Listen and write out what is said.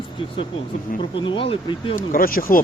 Все запропонували прийти оновити. Коротше, хлопці.